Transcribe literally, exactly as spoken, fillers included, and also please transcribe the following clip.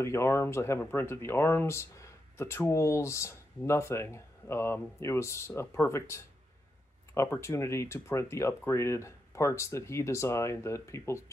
The arms, I haven't printed the arms, the tools, nothing. Um, it was a perfect opportunity to print the upgraded parts that he designed that people